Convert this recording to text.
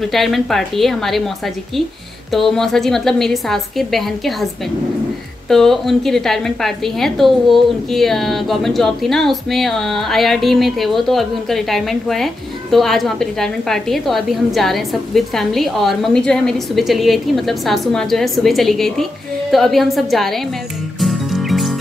Retirement party है हमारे मौसा जी की। तो मौसा जी मतलब मेरी सास के बहन के हस्बैंड, तो उनकी रिटायरमेंट पार्टी है। तो वो उनकी गवर्नमेंट जॉब थी ना, उसमें IRD में थे वो, तो अभी उनका रिटायरमेंट हुआ है। तो आज वहाँ पे रिटायरमेंट पार्टी है, तो अभी हम जा रहे हैं सब विद फैमिली। और मम्मी जो है मेरी सुबह चली गई थी, मतलब सासू माँ जो है सुबह चली गई थी, तो अभी हम सब जा रहे हैं। मैं।